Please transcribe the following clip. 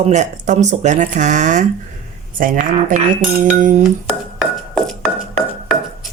ต้มสุกแล้วนะคะ ใส่น้ำลงไปนิดนึง